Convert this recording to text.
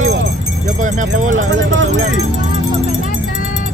Yo porque me apagó el otro celular.